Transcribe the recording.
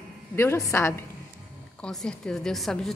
Deus já sabe. Com certeza, Deus sabe de